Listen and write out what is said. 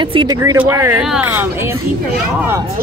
Fancy degree to work. A&P paid off.